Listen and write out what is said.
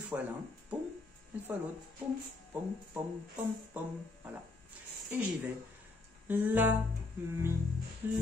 Fois l'un, poum, une fois l'autre, poum, pom, pom, pom, pom, voilà. Et j'y vais. La, mi,